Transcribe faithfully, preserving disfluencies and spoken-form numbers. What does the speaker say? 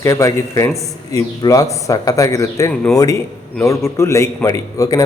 Subscribe ಆಗಿ friends. ಈ blogs ಸಖತ್ತಾಗಿರುತ್ತೆ, ನೋಡಿ, ನೋಡ್ಬಿಟ್ಟು ಲೈಕ್ ಮಾಡಿ, ಓಕೆನಾ?